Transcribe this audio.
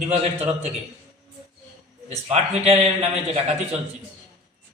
বিভাগের তরফ থেকে যে স্মার্ট মিটারের নামে যে ডাকাতি চলছে।